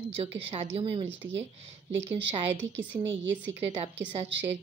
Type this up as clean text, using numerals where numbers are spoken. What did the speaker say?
जो कि शादियों में मिलती है, लेकिन शायद ही किसी ने ये सीक्रेट आपके साथ शेयर।